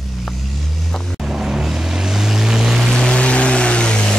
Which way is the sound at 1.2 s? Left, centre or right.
Centre.